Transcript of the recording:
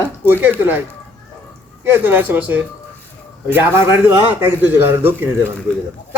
কই কেউ তো নাই, কেউ তো নাই আশেপাশে। ওই যে আমার বাড়ি দেবা তাই কিন্তু দক্ষিণে দেবা, আমি কই দিলাম।